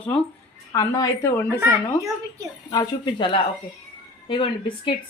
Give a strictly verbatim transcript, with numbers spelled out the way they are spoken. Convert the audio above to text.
అన్నం అయితే వండేసాను. ఆ, చూపించాలా? ఓకే, ఇదిగోండి బిస్కెట్స్.